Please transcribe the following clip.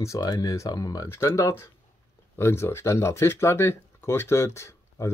So eine, sagen wir mal, im Standard, irgend so Standard-Festplatte kostet, also